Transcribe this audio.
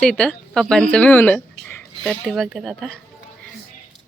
इथं पप्पांचं मेहुणं, तर ते बघतात आता.